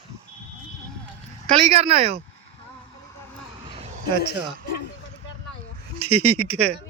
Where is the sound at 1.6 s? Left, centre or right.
Right.